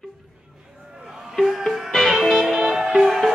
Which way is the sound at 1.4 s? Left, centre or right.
Centre.